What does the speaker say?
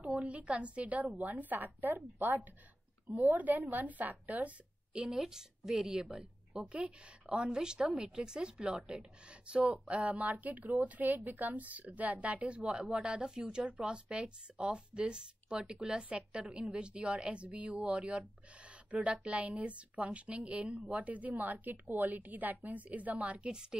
Only consider one factor but more than one factors in its variable, okay, on which the matrix is plotted. So market growth rate becomes that is what are the future prospects of this particular sector in which your SBU or your product line is functioning in. What is the market quality, that means is the market stable.